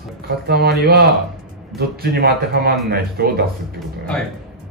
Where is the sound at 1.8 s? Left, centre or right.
Right.